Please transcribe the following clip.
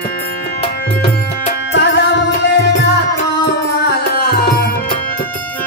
ताजा फुले गातो मला.